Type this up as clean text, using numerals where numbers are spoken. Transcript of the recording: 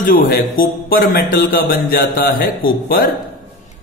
जो है copper metal का बन जाता है कॉपर।